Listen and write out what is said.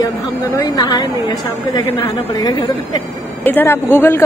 अब हम दोनों ही नहाए नहीं है, शाम को जाके नहाना पड़ेगा घर में। इधर आप गूगल का।